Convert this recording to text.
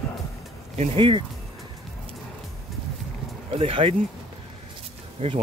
In here. Are they hiding? There's one.